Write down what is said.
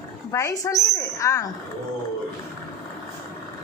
By சொல்லிடு. ஆ.